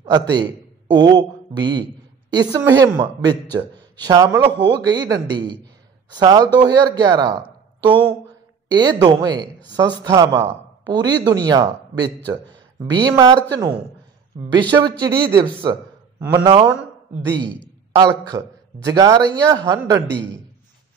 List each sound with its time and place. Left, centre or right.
0.0 s a man's voice: centre
6.1 s a man's voice: centre
8.6 s a man's voice: centre